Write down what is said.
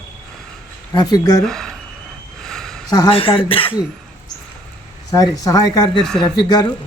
రఫీక్ గారు, సహాయ కార్యదర్శి రఫీక్ గారు.